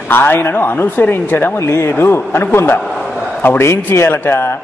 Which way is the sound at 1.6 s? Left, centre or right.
Left.